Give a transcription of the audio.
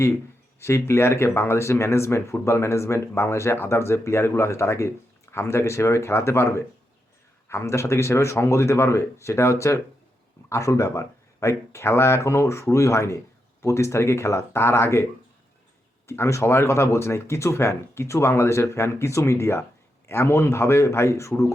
সেই প্লেয়ারকে বাংলাদেশের management, football management, বাংলাদেশের আদার যে প্লেয়ারগুলো আছে তারা কি হামজাকে সেভাবে খেলাতে পারবে? হামজার সাথে কি সেভাবে সঙ্গ দিতে পারবে? সেটা হচ্ছে আসল ব্যাপার। ভাই, খেলা এখনও শুরুই হয়নি, 25 তারিখে খেলা, তার আগে আমি সবার কথা বলছি না, কিছু ফ্যান, কিছু বাংলাদেশের ফ্যান, কিছু মিডিয়া এমনভাবে ভাই শুরু।